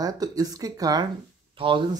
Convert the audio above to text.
है। तो इसके कारण 1000।